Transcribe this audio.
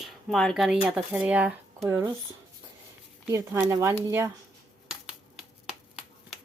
Margarin ya da tereyağı koyuyoruz. Bir tane vanilya.